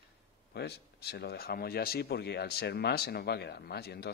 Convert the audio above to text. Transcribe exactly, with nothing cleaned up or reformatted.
Pues se lo dejamos ya así porque al ser más se nos va a quedar más y entonces.